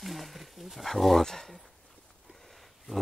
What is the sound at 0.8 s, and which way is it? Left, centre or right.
Speech, centre.